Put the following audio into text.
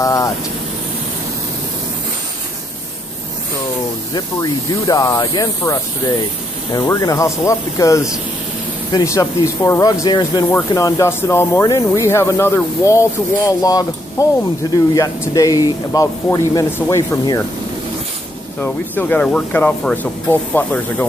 So zippery doodah again for us today. And we're gonna hustle up because finish up these four rugs Aaron's been working on dusting all morning. We have another wall-to-wall log home to do yet today, about 40 minutes away from here. So we've still got our work cut out for us, so both butlers are going.